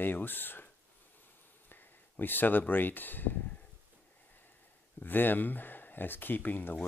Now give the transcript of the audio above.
Deus. We celebrate them as keeping the